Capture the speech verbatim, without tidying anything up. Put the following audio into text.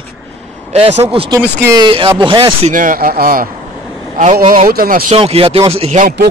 É, são costumes que aborrecem, né, a, a, a outra nação que já tem uma, já um pouco.